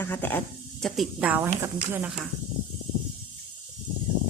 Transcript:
นะคะ แต่แอดจะติดดาวไว้ให้กับเพื่อนๆนะคะ